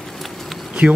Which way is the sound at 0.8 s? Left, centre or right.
Right.